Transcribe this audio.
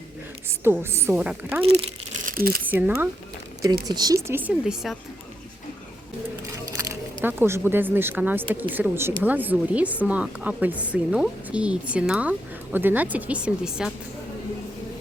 140 грамів і ціна 36,80. Також буде знижка на ось такий сирочок в глазурі, смак апельсину і ціна 11,80.